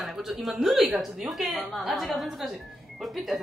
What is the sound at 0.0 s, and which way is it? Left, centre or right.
Speech, centre.